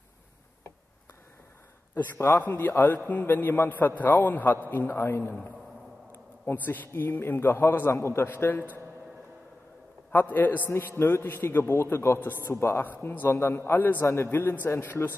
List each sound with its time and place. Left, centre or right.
2.1 s a man's voice: left
6.1 s a sound: left
6.9 s a man's voice: left
8.3 s a man's voice: left
10.1 s a man's voice: left
11.0 s a man's voice: left
13.0 s a man's voice: left
13.3 s a man's voice: left
13.7 s a man's voice: left